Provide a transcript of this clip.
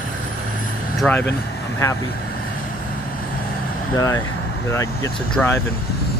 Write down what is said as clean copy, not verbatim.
Driving, I'm happy that I get to drive and